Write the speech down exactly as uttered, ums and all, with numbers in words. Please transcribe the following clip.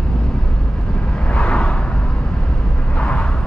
(no speech)